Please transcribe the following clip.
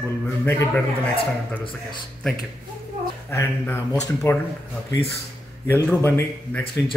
We'll make it better the next time if that is the case. Thank you. And most important, please ಎಲ್ಲರೂ ಬನ್ನಿ next inch.